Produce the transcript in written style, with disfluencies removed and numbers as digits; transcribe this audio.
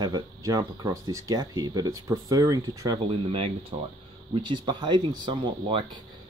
Have it jump across this gap here, but it's preferring to travel in the magnetite, which is behaving somewhat like